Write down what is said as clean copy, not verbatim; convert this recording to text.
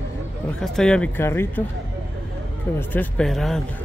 Por acá está ya mi carrito que me está esperando.